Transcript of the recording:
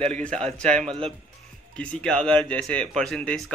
लड़की से अच्छा है, मतलब किसी का अगर जैसे परसेंटेज।